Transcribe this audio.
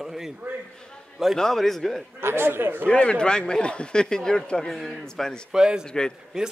What I mean? Like, no, but it's good. Actually, you don't even drank, man. You're talking in Spanish. Pues, it's great.